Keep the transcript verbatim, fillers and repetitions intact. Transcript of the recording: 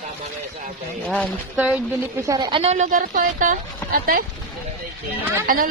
Yan, third beneficiary. Anong lugar po ito, ate? Anong